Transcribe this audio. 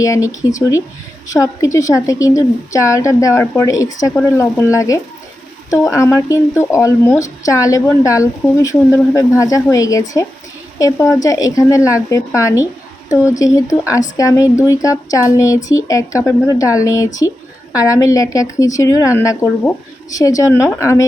বিরিয়ানি, খিচুড়ি সব কিছুর সাথে কিন্তু চালটা দেওয়ার পরে এক্সট্রা করে লবণ লাগে। তো আমার কিন্তু অলমোস্ট চাল এবং ডাল খুবই সুন্দরভাবে ভাজা হয়ে গেছে। এ পর্যায়ে এখানে লাগবে পানি। তো যেহেতু আজকে আমি 2 কাপ চাল নিয়েছি, 1 কাপের মতো ডাল নিয়েছি, আর আমি লেটকা খিচুড়িও রান্না করব, সেজন্য আমি।